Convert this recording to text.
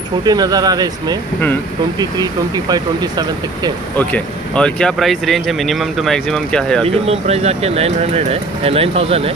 छोटे नज़र आ रहे हैं इसमें 23, 25, 27 तक के। ओके, और क्या प्राइस रेंज है, minimum to maximum क्या है? मिनिमम प्राइस आके 900 है, 9000 है।